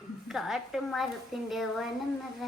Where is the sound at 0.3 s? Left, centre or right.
Centre.